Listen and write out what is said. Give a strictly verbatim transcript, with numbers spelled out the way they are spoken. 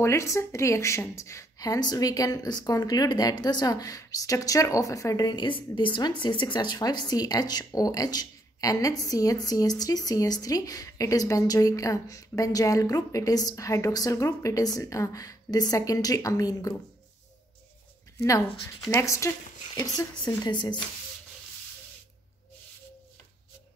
Its reactions. Hence we can conclude that the structure of ephedrine is this one, C six H five C H O H N H C H C H three C H three. It is benzoic uh, benzyl group, it is hydroxyl group, it is uh, the secondary amine group. Now next, its synthesis.